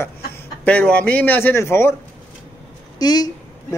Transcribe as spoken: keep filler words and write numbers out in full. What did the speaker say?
Pero a mí me hacen el favor y me